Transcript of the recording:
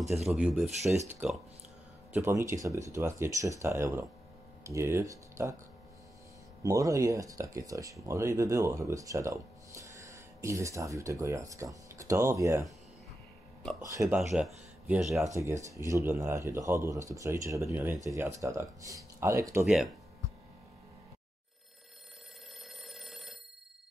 Zrobiłby wszystko. Przypomnijcie sobie sytuację 300 euro. Jest tak? Może jest takie coś. Może i by było, żeby sprzedał. I wystawił tego Jacka. Kto wie? No, chyba że wie, że Jacek jest źródłem na razie dochodu, że sobie przeliczy, że będzie miał więcej z Jacka, tak? Ale kto wie?